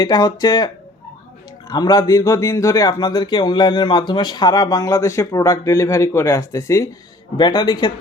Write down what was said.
এটা হচ্ছে আমরা দীর্ঘদিন ধরে আপনাদেরকে অনলাইনের মাধ্যমে সারা বাংলাদেশে প্রোডাক্ট ডেলিভারি করে আসতেছি। ব্যাটারি ক্ষেত্রে।